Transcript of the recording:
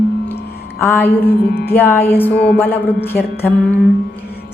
ఆయుర్విద్యాయశోబలవృద్ధ్యర్థం.